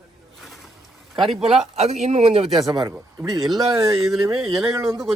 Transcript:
கறிப்பலா அது இன்னும் கொஞ்சம் வித்தியாசமாக இருக்கும். இப்படி எல்லா இதுலேயுமே இலைகள் வந்து கொஞ்சம்.